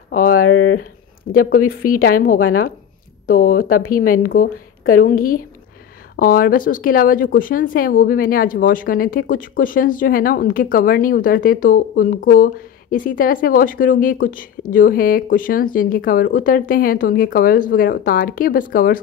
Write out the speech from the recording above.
और जब कभी फ्री टाइम होगा ना तो तभी मैं इनको करूँगी। और बस उसके अलावा जो कुशन्स हैं वो भी मैंने आज वॉश करने थे। कुछ कुशन्स जो है ना उनके कवर नहीं उतरते तो उनको इसी तरह से वॉश करूँगी। कुछ जो है कुशन्स जिनके कवर उतरते हैं तो उनके कवर्स वगैरह उतार के बस कवर्स।